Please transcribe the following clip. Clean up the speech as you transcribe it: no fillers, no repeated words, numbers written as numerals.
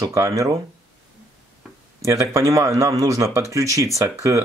Камеру. Я так понимаю, нам нужно подключиться к